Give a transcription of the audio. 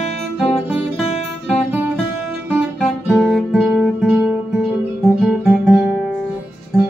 (no speech)